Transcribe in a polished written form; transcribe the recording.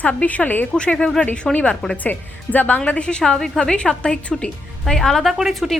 সালে 21শে ফেব্রুয়ারি শনিবার পড়েছে, যা বাংলাদেশে স্বাভাবিকভাবেই সাপ্তাহিক ছুটি, তাই আলাদা করে ছুটি।